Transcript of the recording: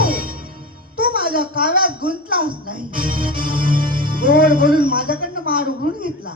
तू माझ्या काव्यात गुंतलाच नाही. गोड बोलून माझ्याकडनं माड उघडून घेतला.